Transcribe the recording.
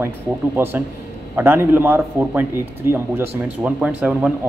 0.42%, Adani Wilmar 4.83, Ambuja Cements 1.71।